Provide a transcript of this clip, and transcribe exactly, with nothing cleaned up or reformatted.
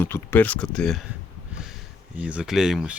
Тут пирскати і заклеїмо.